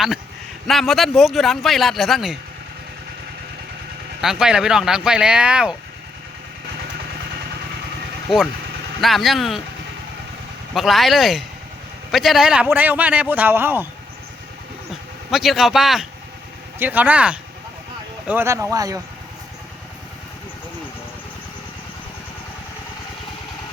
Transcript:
น้ำบ่ทันบกอยู่ ดังไฟลัดเลยทั้งนี้ ดังไฟแล้วพี่น้อง ดังไฟแล้ว พู้น น้ำยังบักหลายเลย ไปจั่งใดล่ะ ผู้ใดออกมาแน่ ผู้เฒ่าเฮา มากินข้าวป่า กินข้าวนา เออ ท่านออกมาอยู่